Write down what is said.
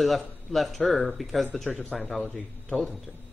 Left her because the Church of Scientology told him to.